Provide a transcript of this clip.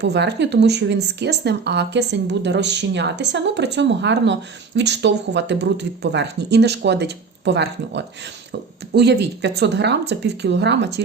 Поверхню, тому що він з киснем, а кисень буде розчинятися, ну при цьому гарно відштовхувати бруд від поверхні і не шкодить поверхню. От. Уявіть, 500 грам – це пів кілограма.